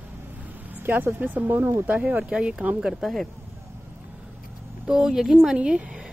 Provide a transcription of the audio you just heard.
क्या सच में सम्मोहन होता है और क्या ये काम करता है? तो यकीन मानिए,